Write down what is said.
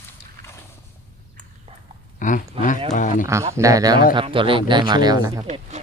อ่ะมาว่านี่ อ่ะได้แล้วนะครับ ตัวเลขได้มาแล้วนะครับ